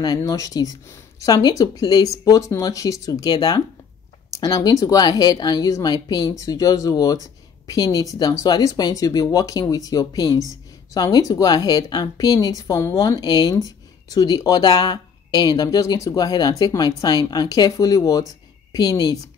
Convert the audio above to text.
And I notched it. So I'm going to place both notches together, and I'm going to go ahead and use my pin to just do what? Pin it down. So at this point you'll be working with your pins. So I'm going to go ahead and pin it from one end to the other end. I'm just going to go ahead and take my time and carefully what? Pin it.